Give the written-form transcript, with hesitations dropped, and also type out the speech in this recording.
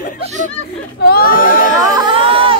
Oh!